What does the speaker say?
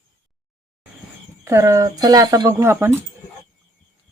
तर चला आता बघू आपण.